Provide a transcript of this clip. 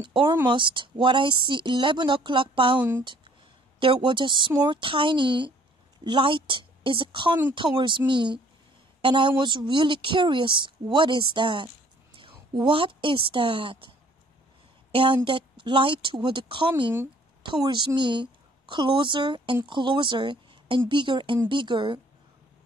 Almost what I see 11 o'clock bound, there was a small tiny light is coming towards me, and I was really curious, what is that? What is that? And that light was coming towards me closer and closer and bigger and bigger.